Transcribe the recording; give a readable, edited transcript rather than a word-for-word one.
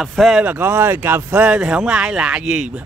Cà phê bà con ơi, cà phê thì không ai lạ gì.